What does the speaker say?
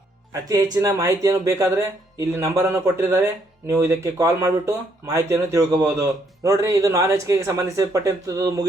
ಅತಿ ಹೆಚ್ಚಿನ ಮಾಹಿತಿಯನ್ನು ಬೇಕಾದರೆ ಇಲ್ಲಿ ನಂಬರನ್ನು ಕೊಟ್ಟಿದ್ದಾರೆ. ನೀವು ಇದಕ್ಕೆ ಕಾಲ್ ಮಾಡಿಬಿಟ್ಟು ಮಾಹಿತಿಯನ್ನು ತಿಳ್ಕೊಬೋದು. ನೋಡ್ರಿ, ಇದು ನಾನ್ HKಗೆ ಸಂಬಂಧಿಸಿಪಟ್ಟಂಥದ್ದು.